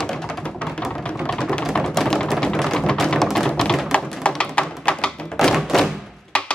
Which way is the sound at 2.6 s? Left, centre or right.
Centre.